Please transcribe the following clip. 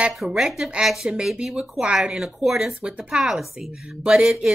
That corrective action may be required in accordance with the policy, but it